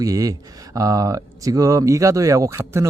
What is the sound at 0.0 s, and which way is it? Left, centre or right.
Speech, centre.